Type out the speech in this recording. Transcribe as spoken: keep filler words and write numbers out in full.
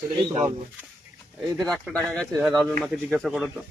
এই তো বাবলু। এদের একটা টাকা গেছে, হ্যাঁ, রাহুলের মাকে জিজ্ঞাসা করো তো।